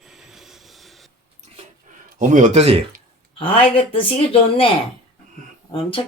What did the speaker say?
어머니 어떠세요? 아, 이거 드시기 좋네. 엄청.